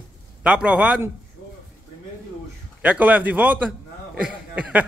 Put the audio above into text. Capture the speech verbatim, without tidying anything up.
Tá aprovado? Show, meu filho. Primeiro de luxo. Quer que eu leve de volta? Não, vai não.